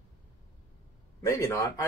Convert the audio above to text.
Maybe not.